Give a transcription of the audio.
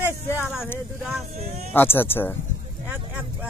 আচ্ছা আচ্ছা।